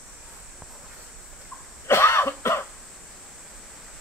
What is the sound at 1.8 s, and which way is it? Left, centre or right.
Cough, left.